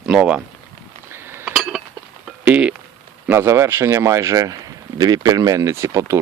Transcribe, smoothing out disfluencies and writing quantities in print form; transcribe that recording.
Нова. І на завершення майже дві пельменниці потужні.